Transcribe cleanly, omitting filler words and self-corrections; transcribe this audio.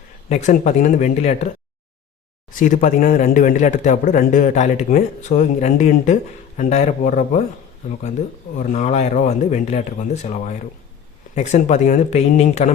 Next வந்து பார்த்தீங்கன்னா இந்த வெண்டிலேட்டர். ஸோ இது பார்த்தீங்கன்னா ரெண்டு வெண்டிலேட்டர் தேவைப்படும் ரெண்டு டாய்லெட்டுக்குமே. ஸோ இங்கே 2 இன்ட்டு 2000 போடுறப்போ நமக்கு வந்து ஒரு 4000 ரூபா வந்து வெண்டிலேட்டருக்கு வந்து செலவாயிரும். நெக்ஸ்ட் வந்து பார்த்தீங்கன்னா வந்து பெயிண்டிங்க்கான.